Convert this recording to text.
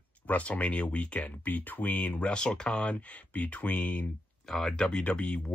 WrestleMania weekend between WrestleCon, between WWE